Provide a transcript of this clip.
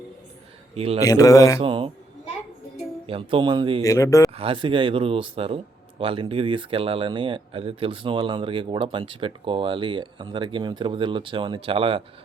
ఈ లడ్డు కోసం ఎంతోమంది ఏ లడ్డు? ఆశగా ఎదురు చూస్తారు. వాళ్ళ ఇంటికి తీసుకెళ్ళాలని, అదే తెలిసిన వాళ్ళందరికీ కూడా పంచిపెట్టుకోవాలి, అందరికీ మేము తిరుపతి వెళ్ళొచ్చామని చాలా.